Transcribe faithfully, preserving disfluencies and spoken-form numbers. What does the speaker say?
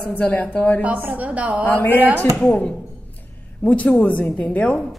Assuntos aleatórios. Pau pra toda obra. A Lê é tipo multiuso, entendeu?